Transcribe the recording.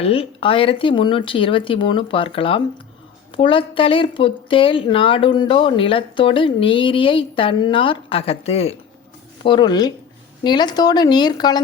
1323 பார்க்கலாம். புலத்தளிர் புத்தேள் நாடுண்டோ நிலத்தொடு நீரியை தன்னார் அகத்து. பொருள்: நிலத்தோடு நீர் கலந்த.